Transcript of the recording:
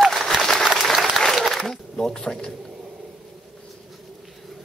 Lord Franklin.